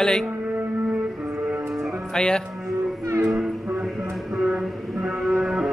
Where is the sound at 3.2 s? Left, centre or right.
Centre.